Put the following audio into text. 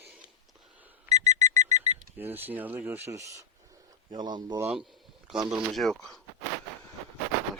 Yeni sinyalde görüşürüz. Yalan dolan kandırmaca yok.